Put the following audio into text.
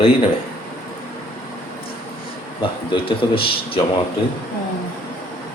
নেবে। বাহ, দইটা তো বেশ জমাট।